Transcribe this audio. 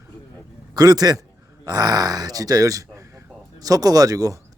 그루텐. 아, 진짜 열심히 섞어가지고.